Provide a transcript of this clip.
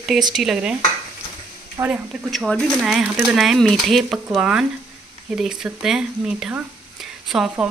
Tasty लग रहे हैं। और यहाँ पे कुछ और भी बनाया है, यहाँ पे बनाए मीठे पकवान, ये देख सकते हैं, मीठा सौंफ।